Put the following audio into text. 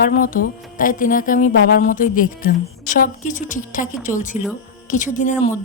মতো, তাই তেনাকে আমি বাবার মতোই দেখতাম। সব কিছু ঠিকঠাকই চলছিল। কিছুদিনের মধ্যে।